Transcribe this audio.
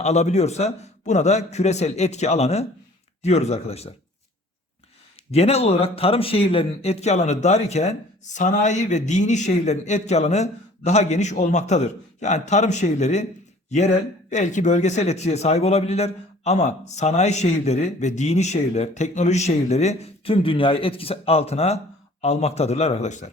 Alabiliyorsa buna da küresel etki alanı diyoruz arkadaşlar. Genel olarak tarım şehirlerinin etki alanı dar iken sanayi ve dini şehirlerin etki alanı daha geniş olmaktadır. Yani tarım şehirleri yerel, belki bölgesel etkiye sahip olabilirler ama sanayi şehirleri ve dini şehirler, teknoloji şehirleri tüm dünyayı etkisi altına almaktadırlar arkadaşlar.